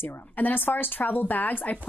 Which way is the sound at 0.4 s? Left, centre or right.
Left.